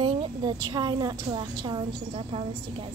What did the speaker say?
The try not to laugh challenge since I promised you guys.